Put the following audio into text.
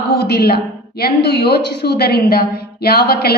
ಆಗುವುದಿಲ್ಲ ಎಂದು ಯೋಚಿಸುವುದರಿಂದ ಯಾವ ಕೆಲಸ.